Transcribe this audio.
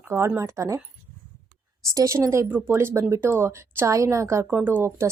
ಕಾಲ್ ಮಾಡ್ತಾನೆ. ಸ್ಟೇಷನಿಂದ ಇಬ್ಬರು ಪೊಲೀಸ್ ಬಂದುಬಿಟ್ಟು ಛಾಯೆನ ಕರ್ಕೊಂಡು ಹೋಗ್ತಾ.